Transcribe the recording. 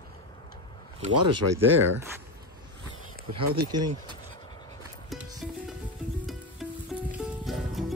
The water's right there, but how are they getting?